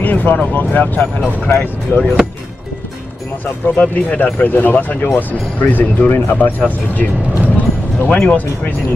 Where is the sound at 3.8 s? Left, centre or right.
Left.